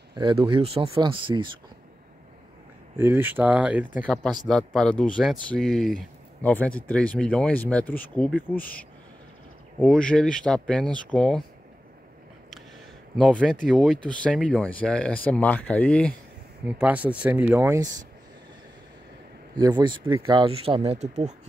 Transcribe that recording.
É do Rio São Francisco. Ele tem capacidade para 293 milhões de metros cúbicos. Hoje ele está apenas com 98, 100 milhões. Essa marca aí não passa de 100 milhões. E eu vou explicar justamente o porquê.